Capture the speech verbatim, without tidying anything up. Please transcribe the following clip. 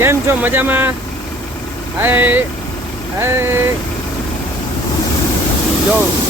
કેમ છો, મજામાં? હાય હાય. જો.